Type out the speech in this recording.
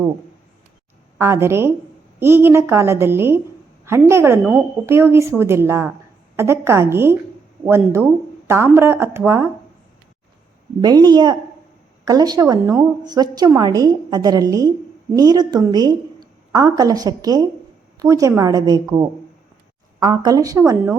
ಆದರೆ ಈಗಿನ ಕಾಲದಲ್ಲಿ ಹಂಡೆಗಳನ್ನು ಉಪಯೋಗಿಸುವುದಿಲ್ಲ. ಅದಕ್ಕಾಗಿ ಒಂದು ತಾಮ್ರ ಅಥವಾ ಬೆಳ್ಳಿಯ ಕಲಶವನ್ನು ಸ್ವಚ್ಛ ಮಾಡಿ ಅದರಲ್ಲಿ ನೀರು ತುಂಬಿ ಆ ಕಲಶಕ್ಕೆ ಪೂಜೆ ಮಾಡಬೇಕು. ಆ ಕಲಶವನ್ನು.